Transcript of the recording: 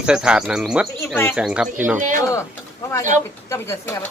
ใส่ถาดนั่นหมดแองแสงครับพี่น้อง เออเพราะว่าอยากจะไปเกิดเสีย